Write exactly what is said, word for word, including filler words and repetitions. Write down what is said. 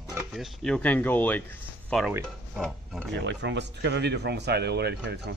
Like this? You can go like far away. Oh, okay. Yeah, like from the, to have a video from the side. I already have it from.